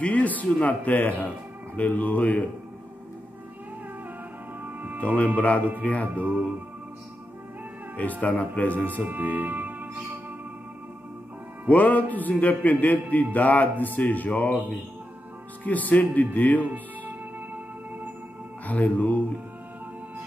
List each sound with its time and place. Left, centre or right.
0.0 s a man's voice: left
4.6 s music: right
5.0 s a man's voice: left
8.2 s a man's voice: left
8.8 s speech: right
11.7 s a man's voice: left
15.6 s a man's voice: left
16.6 s music: right
18.7 s a man's voice: left